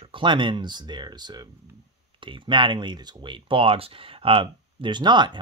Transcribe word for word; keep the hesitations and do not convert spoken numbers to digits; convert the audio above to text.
Clemens, there's a Dave Mattingly, there's a Wade Boggs. Uh, there's not,